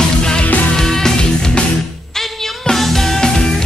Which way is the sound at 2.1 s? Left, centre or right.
Centre.